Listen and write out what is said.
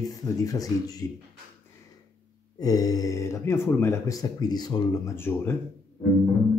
Di fraseggi. La prima forma era questa qui di Sol maggiore.